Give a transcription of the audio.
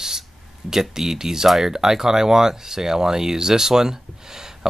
Get the desired icon I want. Say I want to use this one. I